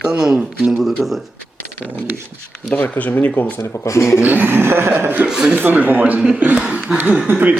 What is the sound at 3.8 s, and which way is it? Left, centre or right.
Speech, left.